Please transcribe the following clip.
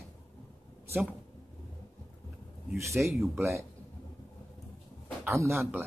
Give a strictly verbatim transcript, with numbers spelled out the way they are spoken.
Simple. You say you black. I'm not black.